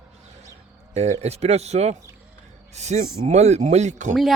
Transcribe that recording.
Espresso z mleko.